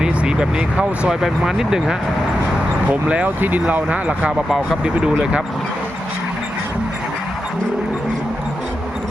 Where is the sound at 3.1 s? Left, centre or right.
Right.